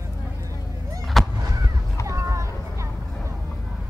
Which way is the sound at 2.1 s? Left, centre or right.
Right.